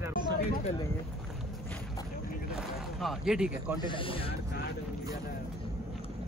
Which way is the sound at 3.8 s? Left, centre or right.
Centre.